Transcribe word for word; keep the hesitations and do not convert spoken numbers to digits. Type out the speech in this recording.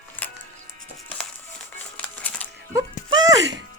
Hoppa.